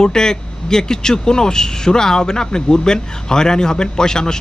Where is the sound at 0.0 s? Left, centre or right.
Left.